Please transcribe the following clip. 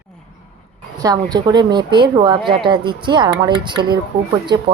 চামচে করে মেপে রুহআফজাটা দিচ্ছি। আর আমার এই ছেলের খুব হচ্ছে।